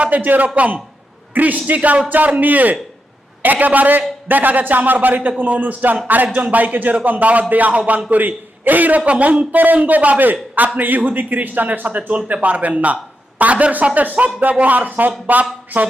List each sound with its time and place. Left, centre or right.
0.1 s a man's voice: right
9.0 s a man's voice: right